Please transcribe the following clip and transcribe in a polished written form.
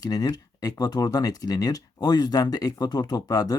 Etkilenir? Ekvatordan etkilenir. O yüzden de ekvator toprağıdır.